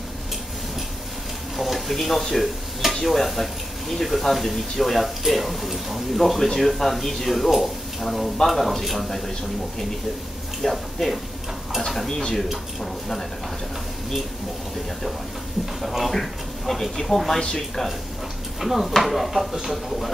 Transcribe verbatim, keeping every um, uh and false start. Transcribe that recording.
その次の週、日曜やった、にじゅうきゅう、さんじゅう日曜やって、ろく、じゅうさん、にじゅうをあのバンガの時間帯と一緒にもう権利でやって、確かにじゅう、そのななやったかはちやったかにもう固定でやって終わり。なるほど。やけん基本毎週いっかいある。今のところはカットしちゃった方が。